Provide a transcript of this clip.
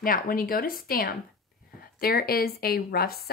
Now, when you go to stamp, there is a rough